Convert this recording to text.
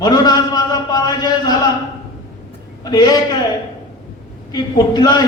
म्हणून आज माझा पराजय झाला. पण एक आहे की कुठलाही